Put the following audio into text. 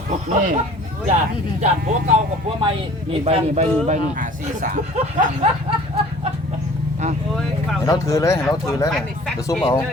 นี่ ย่านผัวเก่ากับผัวใหม่ นี่ใบนี่ ใบนี่ ใบนี่ 543 อ่ะ ให้เราถือเลย ให้เราถือเลยเนี่ย เดี๋ยวซูมเอา